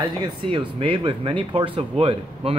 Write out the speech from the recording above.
As you can see, it was made with many parts of wood, but